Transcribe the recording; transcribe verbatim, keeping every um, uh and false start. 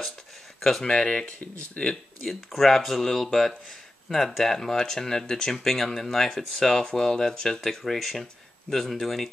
Cosmetic. It, it grabs a little, but not that much. And the, the jimping on the knife itself, well, that's just decoration. Doesn't do anything.